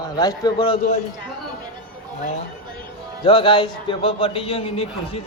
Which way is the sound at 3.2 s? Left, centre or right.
Left.